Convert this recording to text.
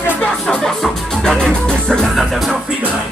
Then if this girl them no feel like.